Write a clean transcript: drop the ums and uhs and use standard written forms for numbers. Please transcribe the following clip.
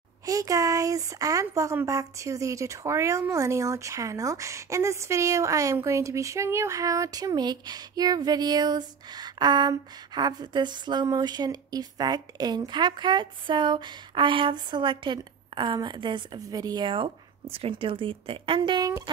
Hey guys, and welcome back to the Tutorial Millennial channel. In this video, I am going to be showing you how to make your videos have this slow motion effect in CapCut. So I have selected this video. I'm just going to delete the ending.